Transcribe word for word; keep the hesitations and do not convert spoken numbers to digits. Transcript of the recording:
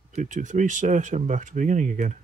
Bluetooth reset and back to the beginning again.